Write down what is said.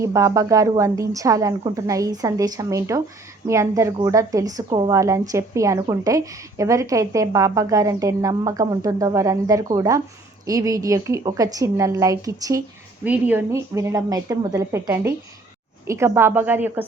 బాబాగారు అందించాలనుకుంటున్న ఈ సందేశం ఏంటో మీ అందరు కూడా తెలుసుకోవాలని చెప్పి అనుకుంటే, ఎవరికైతే బాబాగారు అంటే నమ్మకం ఉంటుందో వారందరూ కూడా ఈ వీడియోకి ఒక చిన్న లైక్ ఇచ్చి వీడియోని వినడం అయితే మొదలుపెట్టండి. ఇక బాబాగారి యొక్క